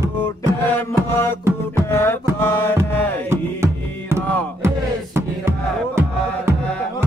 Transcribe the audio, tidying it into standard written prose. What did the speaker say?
मुकुट पर हीरा। सिर पर।